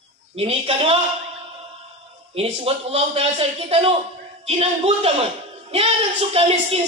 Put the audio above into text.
Ngin i ikadua, inisugat u Allahu Ta'ala sa lekitanu, kinanggutem. Nia den su kamiskin